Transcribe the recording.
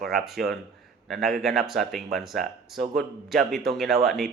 Corruption na nagaganap sa ating bansa. So good job itong ginawa ni